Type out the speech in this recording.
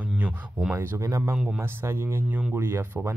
Nnyo. Omaliriza ogenda bba ng'omassaginga ennyunguli yaffe oba.